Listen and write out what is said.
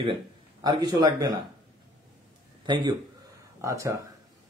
নেবেন, আর কিছু লাগবে না। Thank you. আচ্ছা।